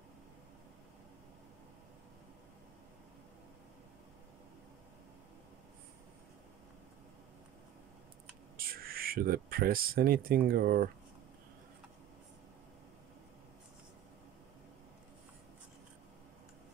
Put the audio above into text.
Should I press anything or?